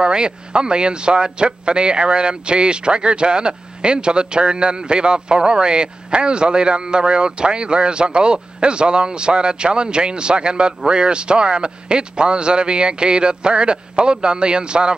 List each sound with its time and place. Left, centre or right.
0.0 s a man's voice: right